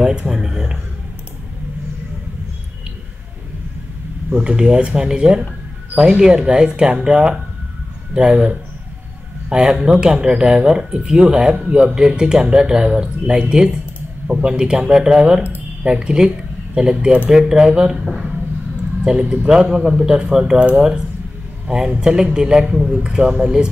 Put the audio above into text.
Device manager. Go to device manager, find here guys camera driver. I have no camera driver. If you have, you update the camera drivers like this. Open the camera driver, right click, select the update driver, select the browse my computer for drivers and select the let me pick from a list.